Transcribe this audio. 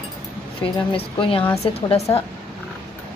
फिर हम इसको यहाँ से थोड़ा सा।